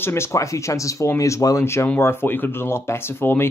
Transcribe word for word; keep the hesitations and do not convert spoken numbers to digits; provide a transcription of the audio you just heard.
Also missed quite a few chances for me as well in general where I thought he could have done a lot better for me.